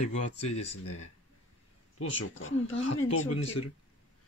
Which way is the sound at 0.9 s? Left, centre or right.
Left.